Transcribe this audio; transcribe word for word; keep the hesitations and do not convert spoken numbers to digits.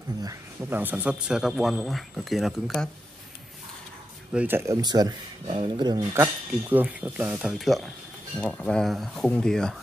Lúc nào sản xuất xe carbon cũng cực kỳ là cứng cáp. Dây chạy âm sườn và những cái đường cắt kim cương rất là thời thượng, và khung thì.